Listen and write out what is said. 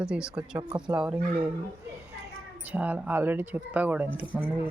తీసుకొచ్చి ఒక్క ఫ్లవరింగ్ లేదు. చాలా ఆల్రెడీ చెప్పా కూడా ఇంతకుముందు.